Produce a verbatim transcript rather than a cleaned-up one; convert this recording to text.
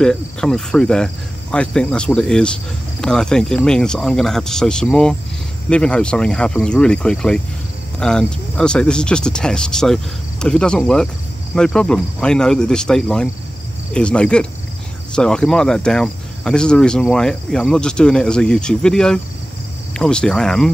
Bit coming through there. I think that's what it is, and I think it means I'm gonna have to sow some more. Live in hope something happens really quickly. And as I say, this is just a test, so if it doesn't work, no problem. I know that this date line is no good, so I can mark that down. And this is the reason why, you know, I'm not just doing it as a YouTube video. Obviously I am.